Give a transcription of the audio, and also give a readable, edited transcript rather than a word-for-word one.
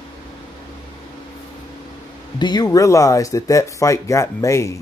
Do you realize that that fight got made?